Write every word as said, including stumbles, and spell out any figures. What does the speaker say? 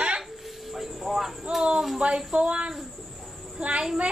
បីពាន់ អូ ប្រាំបីពាន់ ថ្លៃមែន។